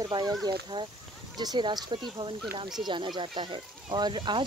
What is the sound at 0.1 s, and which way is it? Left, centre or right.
Speech, right.